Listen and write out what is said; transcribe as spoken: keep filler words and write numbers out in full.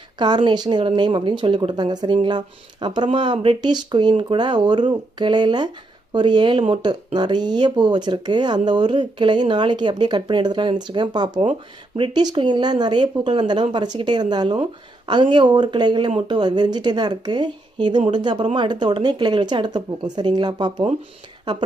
Carnation இதோட name அப்படின்னு சொல்லி கொடுத்தாங்க, சரிங்களா? அப்புறமா பிரிட்டிஷ் குயின் கூட ஒரு கிளையில் ஒரு ஏழு மொட்டு நிறைய பூ வச்சுருக்கு. அந்த ஒரு கிளையும் நாளைக்கு அப்படியே கட் பண்ணி எடுத்துக்கலாம்னு நினச்சிருக்கேன், பார்ப்போம். பிரிட்டிஷ் குயினில் நிறைய பூக்கள் நான் தினமும் பறிச்சுக்கிட்டே இருந்தாலும் அங்கேயே ஒவ்வொரு கிளைகளில் மொட்டு விரிஞ்சிட்டே தான் இருக்குது. இது முடிஞ்ச அப்புறமா அடுத்த உடனே கிளைகள் வச்சு அடுத்த பூக்கும், சரிங்களா? பார்ப்போம். அப்புறம்.